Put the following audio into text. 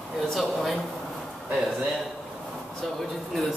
Hey, what's up, Wayne? Hey, Isaiah. So, what'd you think of the